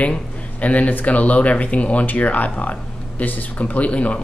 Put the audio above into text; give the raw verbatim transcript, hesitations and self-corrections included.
And then it's gonna load everything onto your iPod. This is completely normal.